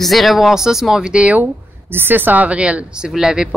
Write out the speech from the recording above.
Vous irez voir ça sur mon vidéo du 6 avril, si vous ne l'avez pas.